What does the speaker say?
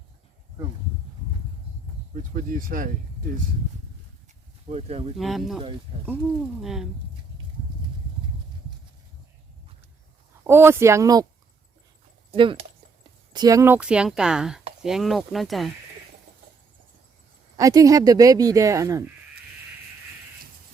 Film. Which would you say is, work down which would you งามเนอะ say is โอ้งาม โอ้ เสียงนกเดี๋ยวเสียงนกเสียงกา เสียงนกเนาะจ้ะ I think have the baby there อันนั้น.